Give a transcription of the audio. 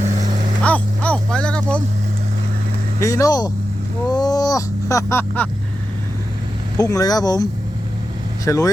เอาไปแล้วครับผม ฮีโน่โอ้ พุ่งเลยครับผม ฉลุย